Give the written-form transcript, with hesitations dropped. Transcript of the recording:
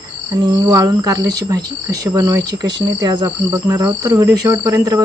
आणि वाळून कारल्याची भाजी कशी बनवायची कशी नाही ते आज आपण बघणार आहोत. तर व्हिडिओ शेवटपर्यंत.